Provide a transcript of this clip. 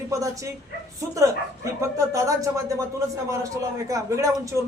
पदाची सूत्र ही फक्त दादांच्या माध्यमातूनच या महाराष्ट्राला एका वेगळ्या उंचीवर.